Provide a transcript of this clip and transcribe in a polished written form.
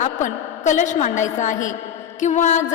आपण कलश मांडायचा आहे किंवा.